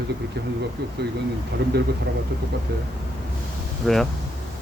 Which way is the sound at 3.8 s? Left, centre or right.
Centre.